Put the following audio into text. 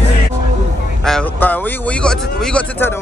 What you got to tell them?